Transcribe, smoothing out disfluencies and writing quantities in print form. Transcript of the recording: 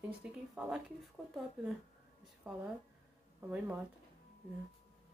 A gente tem que falar que ficou top, né? Se falar, a mãe mata, né?